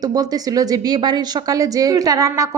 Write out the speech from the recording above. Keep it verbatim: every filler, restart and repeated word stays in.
বলতেছিল যে বিয়ে বাড়ির সকালে যে রান্না।